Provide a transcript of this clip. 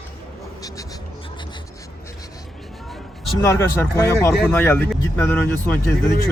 Şimdi arkadaşlar Konya parkuruna geldik. Gitmeden önce son kez dedik.